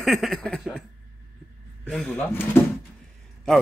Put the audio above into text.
Așa. Un dulap.